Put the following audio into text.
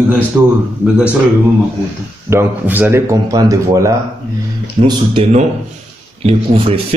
Megastore, Megastore vraiment makuta. Donc vous allez comprendre, voilà, nous soutenons le couvre-feu.